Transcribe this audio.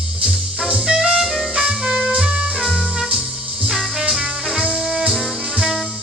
(no speech)